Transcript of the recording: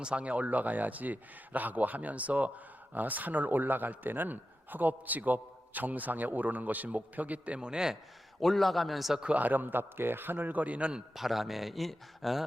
정상에 올라가야지 라고 하면서 산을 올라갈 때는 허겁지겁 정상에 오르는 것이 목표이기 때문에 올라가면서 그 아름답게 하늘거리는 바람에